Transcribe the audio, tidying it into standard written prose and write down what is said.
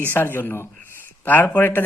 সিসার জন্য। তারপর একটা।